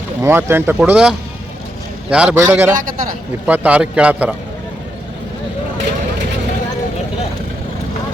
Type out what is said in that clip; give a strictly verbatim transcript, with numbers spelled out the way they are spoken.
ಮೂವತ್ತೆಂಟು ಕೊಡುದ. ಯಾರು ಬೇಡೋಗ್ಯಾರ? ಇಪ್ಪತ್ತಾರಕ್ಕೆ ಕೇಳತ್ತಾರ.